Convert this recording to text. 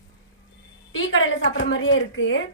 Tea கடையில் சாப்பிட்ற மாதிரியே இருக்கு.